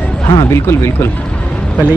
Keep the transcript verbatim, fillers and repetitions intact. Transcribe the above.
हाँ बिल्कुल बिल्कुल, पहले।